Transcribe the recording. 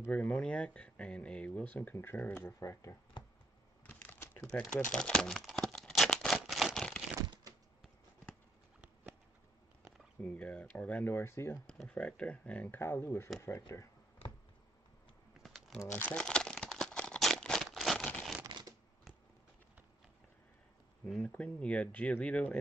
Moniak and a Willson Contreras refractor. Two packs left, box one. You got Orlando Arcia refractor and Kyle Lewis refractor. One pack. Quinn, you got Giolito.